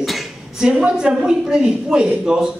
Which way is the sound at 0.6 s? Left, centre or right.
Centre.